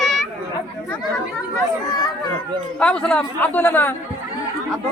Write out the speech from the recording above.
আবু সালাম আব্দুল্লাহ না।